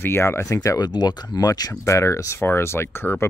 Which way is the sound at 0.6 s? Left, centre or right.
Left.